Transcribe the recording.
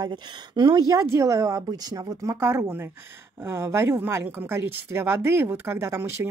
Но я делаю обычно вот макароны, варю в маленьком количестве воды, вот когда там еще